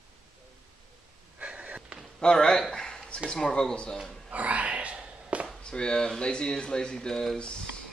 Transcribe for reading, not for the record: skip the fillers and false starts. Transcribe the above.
All right, let's get some more vocals done. All right. So we have Lazy Is, Lazy Does.